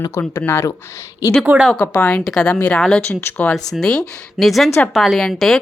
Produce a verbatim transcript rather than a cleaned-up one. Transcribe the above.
అనుకుంటున్నారు. ఇది కూడా ఒక పాయింట్ కదా మీరు ఆలోచించుకోవాల్సింది. నిజం చెప్పాలి అంటే.